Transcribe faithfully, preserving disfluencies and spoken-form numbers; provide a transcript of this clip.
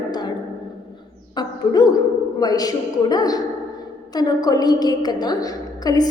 అప్పుడు వైషు కూడా తన కొలీగే కదా, కలిసి.